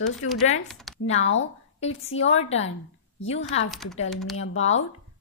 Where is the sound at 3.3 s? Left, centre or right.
Left.